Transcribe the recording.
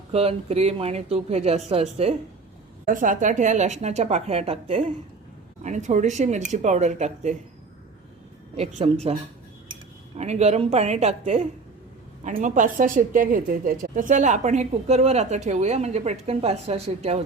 मक्खन, क्रीम आणि तूप हे जास्त असते. 7-8 ह्या लसणाच्या पाकळ्या टाकते आणि थोडीशी मिरची पावडर टाकते, 1 चमचा, आणि गरम पाणी टाकते आणि मग 5-6 शिट्ट्या घेते त्याच्या. तर चला, आपण हे कुकरवर आता ठेवूया, म्हणजे पटकन 5-6 शिट्ट्या होतात.